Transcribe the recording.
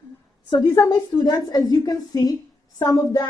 So these are my students. As you can see, some of them.